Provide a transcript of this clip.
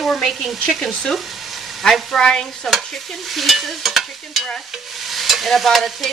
We're making chicken soup. I'm frying some chicken pieces, chicken breast, in about a